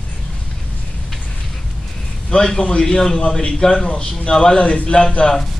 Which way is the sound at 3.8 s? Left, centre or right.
Left.